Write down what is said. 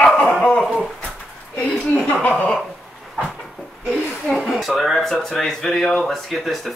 So that wraps up today's video. Let's get this to